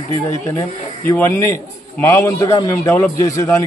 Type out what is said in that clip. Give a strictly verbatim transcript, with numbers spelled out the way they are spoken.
అయితేనే ఇవన్నీ మా వంతుగా మేము డెవలప్ చేసేదానికి.